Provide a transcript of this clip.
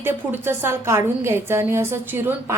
ते पुढचं साल काढून घ्यायचं आणि असं चिरून.